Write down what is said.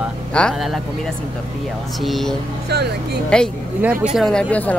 ¿Ah? A dar la comida sin tortilla, ¿va? Sí. Solo aquí. Ey, ¿no se pusieron nerviosos?